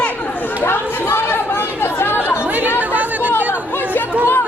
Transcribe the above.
Я вчора вам казала, Ми віддавали дитину початкова.